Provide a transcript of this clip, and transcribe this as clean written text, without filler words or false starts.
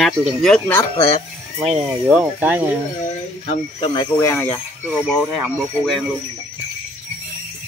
Nhớt nát thiệt. Mấy này giữa một cái nha. Không, trong này khô gan rồi vậy. Cái cô bô thấy không, bô khô gan luôn.